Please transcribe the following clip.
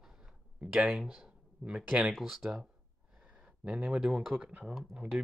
Games, mechanical stuff. Then they were doing cooking, huh? We do